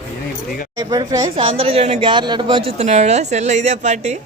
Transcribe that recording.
ఇప్పుడు ఫ్రెండ్స్ అందరూ చూడండి గారెలు అటు పంచుతున్నాడు. సెల్ ఇదే పార్టీ.